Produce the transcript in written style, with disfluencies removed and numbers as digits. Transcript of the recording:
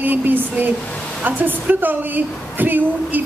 Beasley at ysbrydoli criw i.